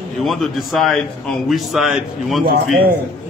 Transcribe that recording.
You want to decide on which side you want to be.